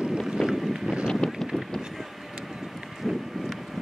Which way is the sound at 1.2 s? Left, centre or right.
Centre.